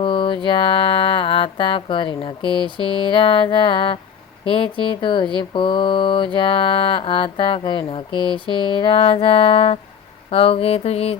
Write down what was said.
पूजा आता करीन केशी राजा, हेची तुझी पूजा आता करीन केशी राजा. अवघी तुझी.